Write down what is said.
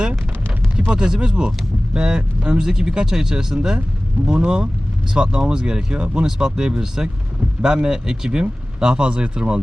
Hipotezimiz bu. Ve önümüzdeki birkaç ay içerisinde bunu ispatlamamız gerekiyor. Bunu ispatlayabilirsek ben ve ekibim daha fazla yatırım alacağız.